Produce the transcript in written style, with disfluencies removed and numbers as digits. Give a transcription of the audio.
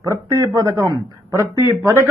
ప్రతి పథకం.